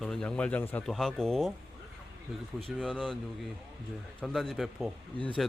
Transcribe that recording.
저는 양말 장사도 하고, 여기 보시면은 여기 이제 전단지 배포 인쇄.